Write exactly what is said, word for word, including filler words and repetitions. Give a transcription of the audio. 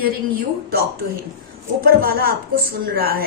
Hearing you, talk to him. ऊपर वाला आपको सुन रहा है।